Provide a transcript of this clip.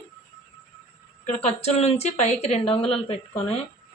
ఇక్కడ ఖర్చుల నుంచి పైకి 2 అంగుళాలు పెట్టుకొని.